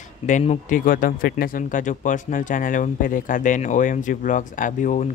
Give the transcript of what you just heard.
Then मुक्ति Gautam fitness, उनका जो पर्सनल चैनल है उन पे देखा। Then OMG blogs, अभी वो।